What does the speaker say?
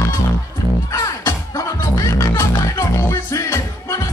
Hey, come on, no, we not like no we see. Man.